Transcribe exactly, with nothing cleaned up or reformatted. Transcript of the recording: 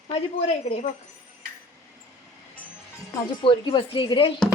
माझी पोरं इकडे बघ, माझी पोरगी बसली इकडे.